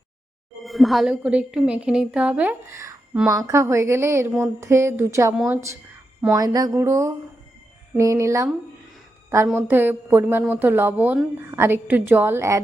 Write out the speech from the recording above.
ভালো করে একটু মেখে নিতে হবে। মাখা হয়ে গেলে এর মধ্যে 2 চামচ ময়দা গুঁড়ো নিয়ে নিলাম, তার মধ্যে পরিমাণ মতো লবণ আর একটু জল অ্যাড।